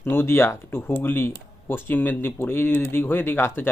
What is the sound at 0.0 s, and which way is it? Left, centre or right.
Speech, left.